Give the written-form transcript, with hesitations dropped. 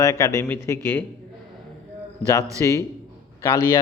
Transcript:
Academy থেকে যাচ্ছি কালিয়া।